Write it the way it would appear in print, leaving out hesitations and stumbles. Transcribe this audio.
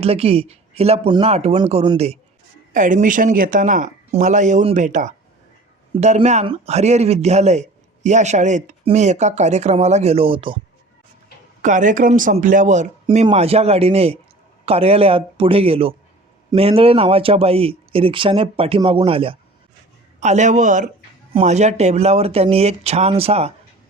की हिला पुन्हा आठवण करून दे. ॲडमिशन घेताना मला येऊन भेटा. दरम्यान हरिहर विद्यालय या शाळेत मी एका कार्यक्रमाला गेलो होतो. कार्यक्रम संपल्यावर मी माझ्या गाडीने कार्यालयात पुढे गेलो. मेहेंदळे नावाच्या बाई रिक्षाने पाठीमागून आल्या. आल्यावर माझ्या टेबलावर त्यांनी एक छानसा.